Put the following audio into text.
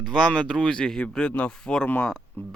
Вами, друзі, гібридна форма.